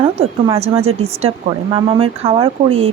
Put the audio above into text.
তো একটু মাঝে মাঝে ডিস্টার্ব করে। মামামের খাবার করি এই।